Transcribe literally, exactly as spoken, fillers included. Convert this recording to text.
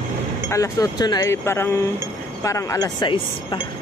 Alas otso na ay parang, parang alas sais pa.